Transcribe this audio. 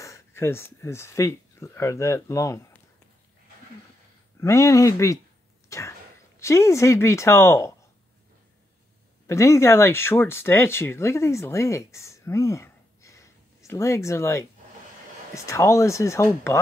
Because his feet are that long. Man, he'd be... Jeez, he'd be tall. But then he's got like short stature. Look at these legs. Man. His legs are like as tall as his whole body.